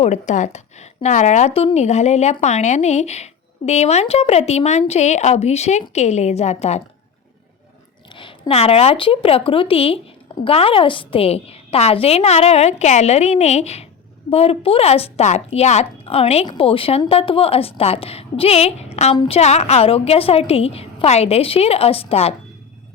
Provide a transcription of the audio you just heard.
फोडतात. नारळातून निघालेल्या पाण्याने देवांच्या प्रतिमांचे अभिषेक केले जातात. नारळाची प्रकृती गार असते. ताजे नारळ कॅलरीने भरपूर असतात. यात अनेक पोषणतत्व असतात, जे आमच्या आरोग्यासाठी फायदेशीर असतात.